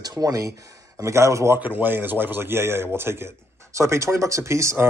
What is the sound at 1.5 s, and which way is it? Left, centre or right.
Speech, right.